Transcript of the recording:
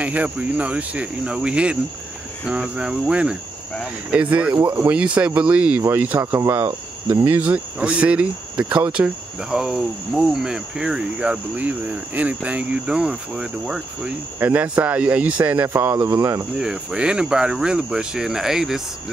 Can't help it, you know, this shit, you know, we hitting. You know what I'm saying? We winning. Is it, when you say believe, are you talking about the music, the city, the culture? The whole movement, period. You gotta believe in anything you doing for it to work for you. And that's how you, and you saying that for all of Atlanta? Yeah, for anybody really, but shit, in the A, this